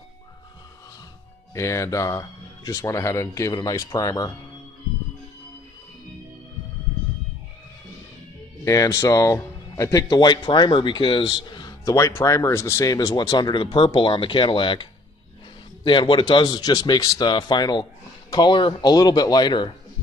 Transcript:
And just went ahead and gave it a nice primer. And so I picked the white primer because the white primer is the same as what's under the purple on the Cadillac. And what it does is just makes the final color a little bit lighter.